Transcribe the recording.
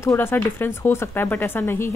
थोड़ा सा डिफरेंस हो सकता है, बट ऐसा नहीं है।